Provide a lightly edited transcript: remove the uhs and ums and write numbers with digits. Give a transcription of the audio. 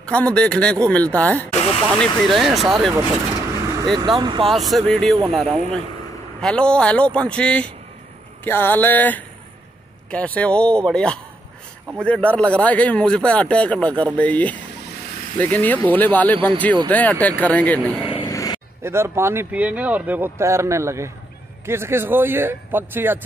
कम देखने को मिलता है। देखो पानी पी रहे हैं सारे बतख, एकदम पास से वीडियो बना रहा हूँ मैं। हेलो हेलो पंछी, क्या हाल है, कैसे हो? बढ़िया। मुझे डर लग रहा है कहीं मुझ पे अटैक न कर दे ये, लेकिन ये भोले भाले पंछी होते हैं, अटैक करेंगे नहीं। इधर पानी पिएंगे और देखो तैरने लगे। किस किस को ये पक्षी अच्छे।